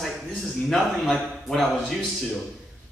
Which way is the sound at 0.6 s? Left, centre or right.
Centre.